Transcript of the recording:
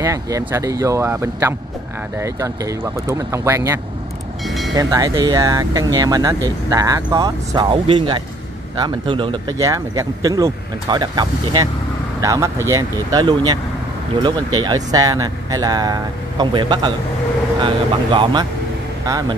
Ha, thì em sẽ đi vô bên trong để cho anh chị và cô chú mình tham quan nha. Hiện tại thì căn nhà mình anh chị đã có sổ riêng rồi. Đó, mình thương lượng được cái giá mình ra công chứng luôn, mình khỏi đặt cọc anh chị ha, đỡ mất thời gian anh chị tới lui nha. Nhiều lúc anh chị ở xa nè, hay là công việc bắt bận rộn á, đó, mình.